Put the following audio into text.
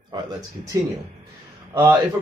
All right, let's continue. If a